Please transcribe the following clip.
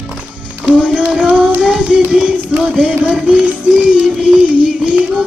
Кольорове дитинство, де барвисті мрії, диво.